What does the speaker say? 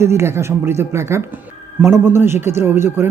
ইত্যাদি লেখা সম্বলিত প্ল্যাকার্ড। মানববন্ধনে শিক্ষার্থীরা অভিযোগ করেন,